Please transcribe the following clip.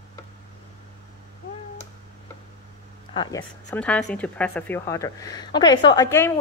Yes, sometimes you need to press a few harder. Okay, so again,